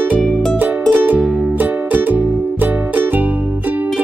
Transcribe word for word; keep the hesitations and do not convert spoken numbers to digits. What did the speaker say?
(no speech)